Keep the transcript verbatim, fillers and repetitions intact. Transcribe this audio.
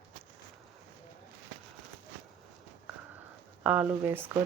ఆలు వేసుకొని.